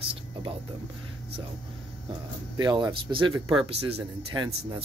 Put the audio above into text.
About them. So they all have specific purposes and intents, and that's